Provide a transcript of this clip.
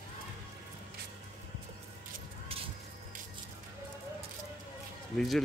নিজের।